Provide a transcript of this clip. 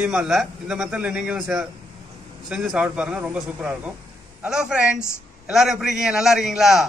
அதிகமாக இல்லை. இந்த மெத்தடில் நீங்களும் செஞ்சு சாப்பிட்டு பாருங்க, ரொம்ப சூப்பராக இருக்கும். ஹலோ ஃப்ரெண்ட்ஸ், எல்லாரும் எப்படி இருக்கீங்க? நல்லா இருக்கீங்களா?